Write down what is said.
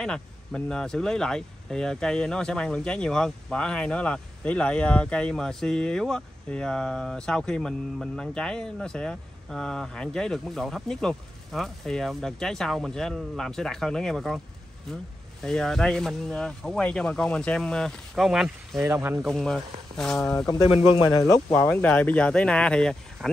Nè, mình xử lý lại thì cây nó sẽ mang lượng trái nhiều hơn. Và hai nữa là tỷ lệ cây mà suy yếu á, thì sau khi mình ăn trái nó sẽ hạn chế được mức độ thấp nhất luôn. Đó, thì đợt trái sau mình sẽ làm sẽ đặc hơn nữa nghe bà con. Ừ. Thì đây mình hữu quay cho bà con mình xem có ông anh thì đồng hành cùng công ty Minh Quân mình lúc vào vấn đề bây giờ tới na thì ảnh.